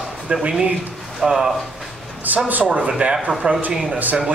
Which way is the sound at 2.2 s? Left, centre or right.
Right.